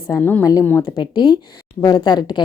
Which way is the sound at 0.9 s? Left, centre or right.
Left.